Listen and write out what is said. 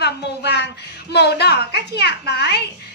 Và màu vàng, màu đỏ các chị ạ. Đấy.